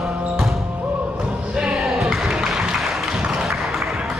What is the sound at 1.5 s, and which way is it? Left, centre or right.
Crowd, centre.